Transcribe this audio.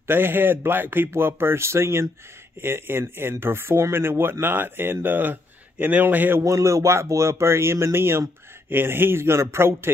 They had black people up there singing and performing and whatnot, and they only had one little white boy up there, Eminem, and he's going to protest.